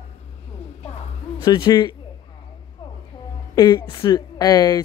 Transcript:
1714A。